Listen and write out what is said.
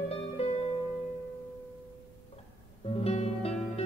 (no speech)